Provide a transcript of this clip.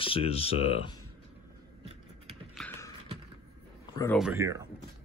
Is right over here.